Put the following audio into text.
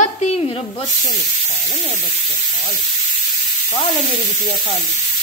ती मेरा बच्चा ले, खा ले मेरा बच्चा, खा ले, खा ले मेरी बिटिया, खा ले।